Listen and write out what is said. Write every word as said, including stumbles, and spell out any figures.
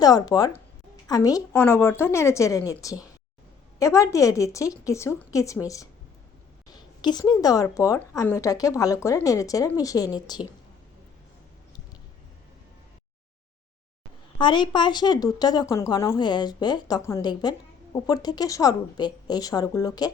দেওয়ার পর আমি অনবরত নেড়ে চেড়ে নিচ্ছি। এবার দিয়ে দিচ্ছি কিছু কিশমিশ। কিশমিশ দেওয়ার পর আমি ওটাকে ভালো করে নেড়ে চেড়ে মিশিয়ে নিচ্ছি। আর এই পায়েসের দুধটা যখন ঘন হয়ে আসবে তখন দেখবেন উপর থেকে সর উঠবে। এই সরগুলোকে।